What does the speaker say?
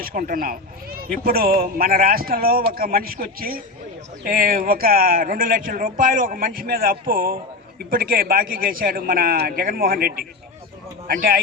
చేసుకుంటున్నాం. ఇప్పుడు మన రాష్ట్రంలో ఒక మనిషికి వచ్చి ఒక 2 లక్షల రూపాయలు ఒక మనిషి మీద అప్పు ఇప్పటికే బాకీ చేశాడు మన జగన్మోహన్ రెడ్డి. అంటే.